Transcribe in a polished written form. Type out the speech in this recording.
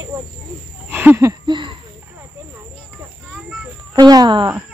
Bây giờ.